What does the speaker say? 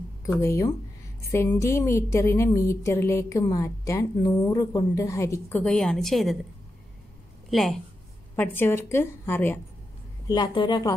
ഗുണിക്കുകയും സെൻറ്റിമീറ്ററിനെ മീറ്ററിലേക്ക് മാറ്റാൻ 100 കൊണ്ട് ഹരിക്കുകയാണ് ചെയ്തത്, അല്ലേ? പഠിച്ചവർക്ക് അറിയാം, അല്ലാത്തവരാ ക്ലാസ്.